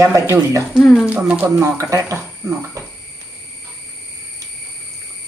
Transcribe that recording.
പറ്റൂല്ലോ. അപ്പം നമുക്കൊന്ന് നോക്കട്ടെ കേട്ടോ, നോക്കട്ടെ.